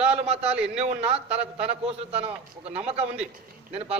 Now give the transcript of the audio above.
కులాలు మతాలు ఎన్ని ఉన్నా తన కోసం తన ఒక నమ్మకం ఉంది. నేను.